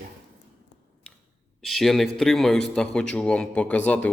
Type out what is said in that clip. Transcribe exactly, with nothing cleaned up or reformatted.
Ще не втримаюсь та хочу вам показати.